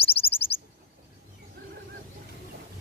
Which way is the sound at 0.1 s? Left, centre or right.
Left.